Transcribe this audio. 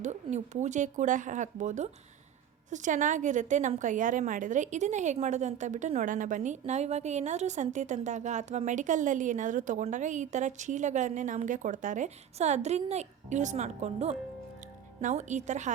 ನೀವು ಪೂಜೆ ಕೂಡ ಹಾಕ್ಬೋದು. ಸೊ ಚೆನ್ನಾಗಿರುತ್ತೆ ನಮ್ಮ ಕೈಯಾರೆ ಮಾಡಿದರೆ. ಇದನ್ನು ಹೇಗೆ ಮಾಡೋದು ಅಂತ ಬಿಟ್ಟು ನೋಡೋಣ ಬನ್ನಿ. ನಾವಿವಾಗ ಏನಾದರೂ ಸಂತೆ ತಂದಾಗ ಅಥವಾ ಮೆಡಿಕಲ್ನಲ್ಲಿ ಏನಾದರೂ ತೊಗೊಂಡಾಗ ಈ ಥರ ಚೀಲಗಳನ್ನೇ ನಮಗೆ ಕೊಡ್ತಾರೆ. ಸೊ ಅದರಿಂದ ಯೂಸ್ ಮಾಡಿಕೊಂಡು ನಾವು ಈ ಥರ.